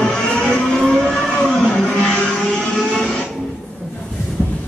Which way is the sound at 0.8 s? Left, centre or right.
Centre.